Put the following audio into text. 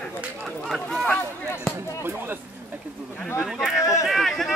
På Jonas.